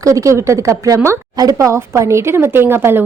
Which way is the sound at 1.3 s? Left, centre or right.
Right.